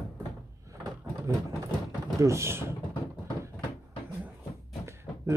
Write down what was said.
It goes.